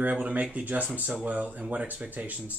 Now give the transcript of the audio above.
Were able to make the adjustments so well, and what expectations